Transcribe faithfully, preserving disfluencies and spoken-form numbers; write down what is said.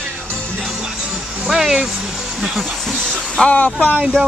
Wave. Oh, fine, don't.